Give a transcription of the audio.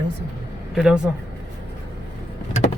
Dau sawm.